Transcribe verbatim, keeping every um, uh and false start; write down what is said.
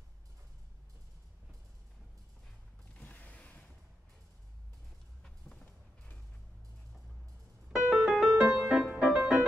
(no speech)